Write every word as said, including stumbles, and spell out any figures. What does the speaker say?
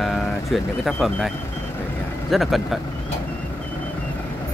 Chuyển những cái tác phẩm này để rất là cẩn thận.